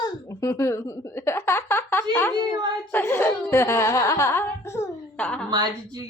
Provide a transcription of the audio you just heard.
Chigi, माझी Chigi. माझी Chigi.